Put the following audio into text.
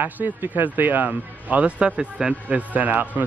Actually, it's because they all the stuff is sent out from a